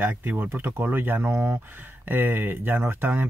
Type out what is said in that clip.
Activó el protocolo, ya no estaban en